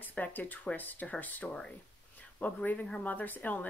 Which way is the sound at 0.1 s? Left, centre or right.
Left.